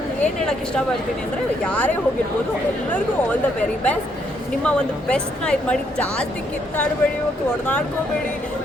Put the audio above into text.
ಏನು ಹೇಳಕ್ಕೆ ಇಷ್ಟಪಡ್ತೀನಿ ಅಂದರೆ, ಯಾರೇ ಹೋಗಿರ್ಬೋದು, ಎಲ್ಲರಿಗೂ all the very best. ನಿಮ್ಮ ಒಂದು ಬೆಸ್ಟ್ನ ಇದು ಮಾಡಿ. ಜಾಸ್ತಿ ಕಿತ್ತಾಡಬೇಡಿ, ಹೊಡೆದಾಡ್ಕೋಬೇಡಿ.